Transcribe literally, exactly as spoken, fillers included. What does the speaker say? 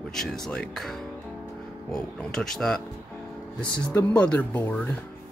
which is like, whoa, don't touch that. This is the motherboard.